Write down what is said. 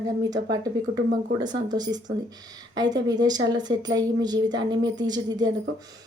మీతో పాటు మీ కుటుంబం కూడా సంతోషిస్తుంది. అయితే విదేశాల్లో సెటిల్ అయ్యి మీ జీవితాన్ని మీరు తీర్చిదిద్దేందుకు.